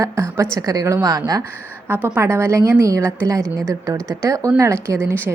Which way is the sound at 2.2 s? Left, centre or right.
Right.